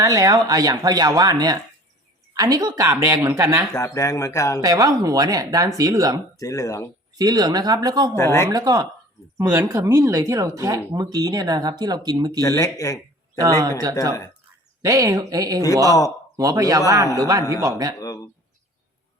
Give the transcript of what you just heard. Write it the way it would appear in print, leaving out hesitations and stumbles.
นั้นแล้วอย่างพญาว่านเนี่ย อันนี้ก็กาบแดงเหมือนกันนะ กาบแดงเหมือนกัน แต่ว่าหัวเนี่ยด้านสีเหลือง สีเหลือง สีเหลืองนะครับ แล้วก็หอมแล้วก็เหมือนขมิ้นเลยที่เราแทะเมื่อกี้เนี่ยนะครับ ที่เรากินเมื่อกี้ จะเล็กเองจะเล็ก จะ และไอ หัว หัวพญาว่านหรือว่านผีบอกเนี่ย